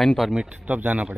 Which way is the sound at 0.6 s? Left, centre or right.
Right.